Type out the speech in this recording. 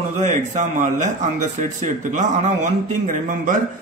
Exam ஹாலில் அந்த sets எடுத்துக்கலாம். ஆனால் one thing remember,